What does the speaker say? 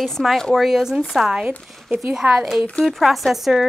Place my Oreos inside. If you have a food processor,